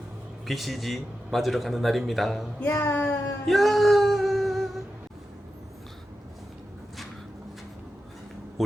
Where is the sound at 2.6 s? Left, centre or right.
Left.